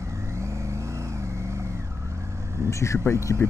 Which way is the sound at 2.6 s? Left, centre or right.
Left.